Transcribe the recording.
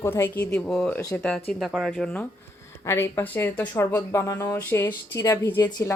কোথায় কি দিব সেটা চিন্তা করার জন্য। আর এই পাশে তো শরবত বানানো শেষ, চিড়া ভিজিয়েছিলাম।